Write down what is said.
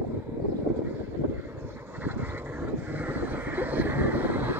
(no speech)